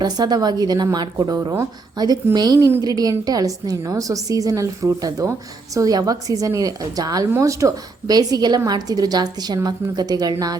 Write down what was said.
ಪ್ರಸಾದವಾಗಿ ಇದನ್ನು ಮಾಡಿಕೊಡೋರು. ಅದಕ್ಕೆ ಮೇಯ್ನ್ ಇಂಗ್ರೀಡಿಯೆಂಟೇ ಹಲಸಿನ ಹಣ್ಣು. So seasonal fruit ಅದು. ಸೊ ಯಾವಾಗ ಸೀಸನ್, ಆಲ್ಮೋಸ್ಟು ಬೇಸಿಗೆಲ್ಲ ಮಾಡ್ತಿದ್ರು ಜಾಸ್ತಿ ಶನಿಮಹಾತ್ಮನ ಕತೆಗಳನ್ನ.